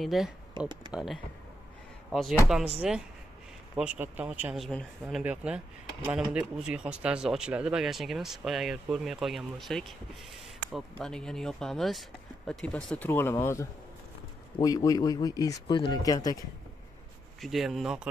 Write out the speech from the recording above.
Edi. Hop, mana. Hozir yopamizda, boshqatdan ochamiz buni. Mana bu yoqdan mana bunday o'ziga xos tarzda ochiladi bagajnikimiz. Agar ko'rmay qolgan bo'lsak, hop, mana yana yopamiz va tepasida turib olaman hozir. Oy, oy, oy, oy, ezib qo'ydi lekin tak. Juda ham noqulay.